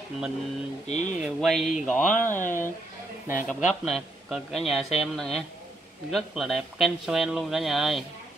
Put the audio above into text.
Mình chỉ quay rõ nè, cặp gấp nè, coi cả nhà xem nè, rất là đẹp, Kensuen luôn cả nhà ơi.